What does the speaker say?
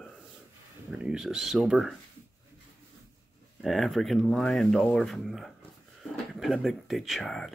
We're going to use a silver African lion dollar from the Republique de Chad.